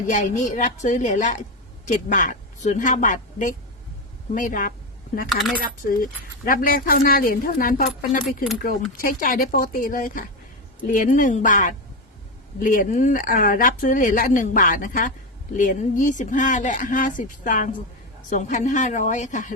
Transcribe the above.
ใหญ่นี่รับซื้อเหรียญละ7 บาท ส่วน5 บาทเล็ก ไม่รับนะคะ ไม่รับซื้อรับแลกเท่าหน้าเหรียญเท่านั้นเพราะปนไปคืนกรม ใช้จ่ายได้ปกติเลยค่ะ เหรียญ1 บาท เหรียญรับซื้อเหรียญละ1 บาทนะคะ เหรียญ25และ50สตางค์2,500ค่ะ